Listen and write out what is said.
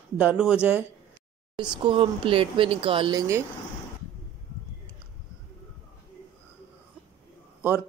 Done हो जाए। इसको हम प्लेट में निकाल लेंगे और।